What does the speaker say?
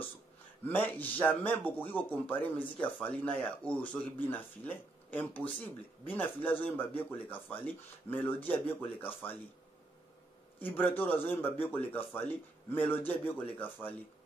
Mais jamais bokoki kocomparer musique ya Fally na ya oyo soki Bina File. Impossible. Bina File azoyemba bien koleka Fally, mélodie ya bien koleka Fally. Ibrator azoyemba bien koleka Fally, mélodie ya bien koleka Fally.